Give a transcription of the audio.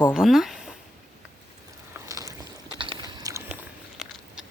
Вона.